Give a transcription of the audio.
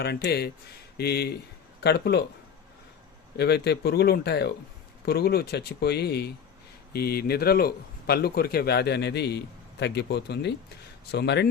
అంటే ఈ కడుపులో ఏవైతే పురుగులు ఉంటాయో పురుగులు చచ్చిపోయి ఈ నిద్రలో పళ్ళు కొరికే వ్యాధి అనేది తగ్గిపోతుంది. సో మరిన్ని.